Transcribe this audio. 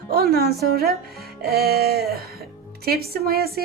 Ondan sonra tepsi mayası.